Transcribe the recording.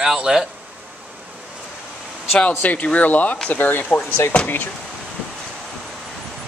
Outlet. Child safety rear locks, a very important safety feature.